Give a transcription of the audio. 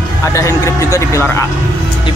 Ada hand grip juga di pilar A. Di